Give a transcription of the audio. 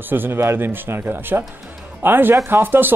Sözünü verdiğim için arkadaşlar. Ancak hafta sonu